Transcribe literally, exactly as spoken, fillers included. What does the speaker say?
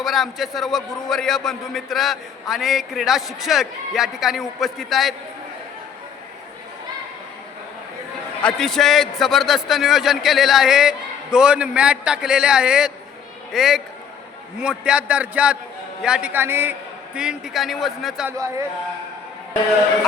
आमचे सर्व गुरुवर्य, बंधुमित्र आणि क्रीडा शिक्षक या ठिकाणी उपस्थित आहेत. अतिशय जबरदस्त नियोजन केलेलं आहे. दोन मॅट टाकलेले आहेत. एक मोठ्या दर्जात या ठिकाणी तीन ठिकाणी वजन चालू आहेत.